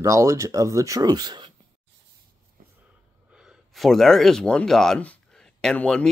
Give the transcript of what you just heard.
Knowledge of the truth. For there is one God and one